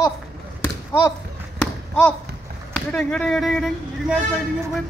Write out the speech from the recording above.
Off, off, off. Eating, eating, eating, eating, eating, eating.